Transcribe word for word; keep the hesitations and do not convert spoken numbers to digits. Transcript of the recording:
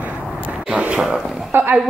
Not proud of me. Oh, I.